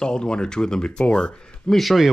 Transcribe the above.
Installed one or two of them before. Let me show you.